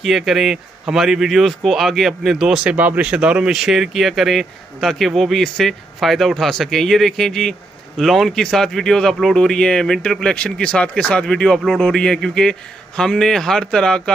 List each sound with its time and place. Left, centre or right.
0.0 s speech: centre
2.6 s speech: right
3.5 s speech: centre